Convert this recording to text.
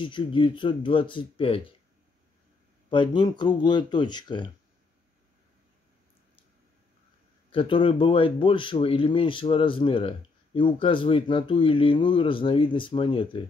1925. Под ним круглая точка, которая бывает большего или меньшего размера и указывает на ту или иную разновидность монеты.